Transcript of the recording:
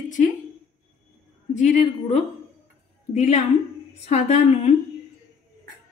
দিচ্ছি জিরের গুঁড়ো, দিলাম সাদা নুন।